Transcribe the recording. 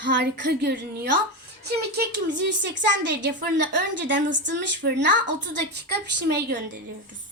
Harika görünüyor. Şimdi kekimizi 180 derece fırında, önceden ısıtılmış fırına 30 dakika pişirmeye gönderiyoruz.